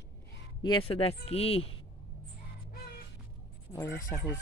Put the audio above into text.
E essa daqui, olha essa rose.